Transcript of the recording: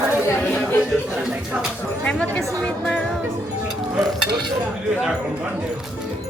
잘 먹겠습니다.